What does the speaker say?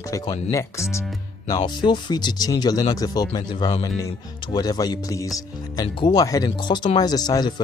Click on Next. Now feel free to change your Linux development environment name to whatever you please, and go ahead and customize the size of your